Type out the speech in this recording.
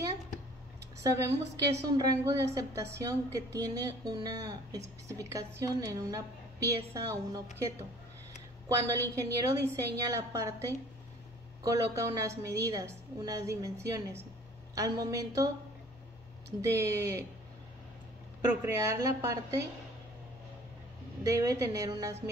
Sabemos que es un rango de aceptación que tiene una especificación en una pieza o un objeto. Cuando el ingeniero diseña la parte, coloca unas medidas, unas dimensiones. Al momento de procrear la parte, debe tener unas